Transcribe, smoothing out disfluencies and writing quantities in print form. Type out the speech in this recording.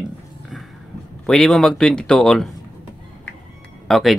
Pwede mo mag 22 all. Okay.